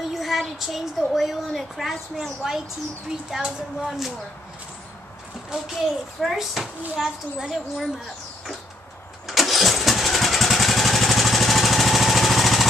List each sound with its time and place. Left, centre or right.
0.1 s a child's voice: centre
5.5 s a child's voice: centre
9.3 s engine starting: centre